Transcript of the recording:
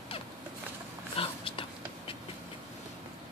No, stop.